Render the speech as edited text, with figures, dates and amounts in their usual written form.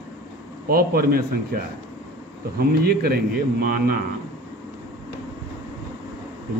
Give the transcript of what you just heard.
अपरिमेय संख्या है। तो हम ये करेंगे, माना।